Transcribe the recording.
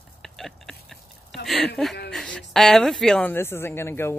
I have a feeling this isn't going to go